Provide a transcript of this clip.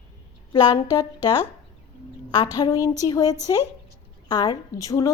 প্লান্টারটা 18 ইঞ্চি হয়েছে আর।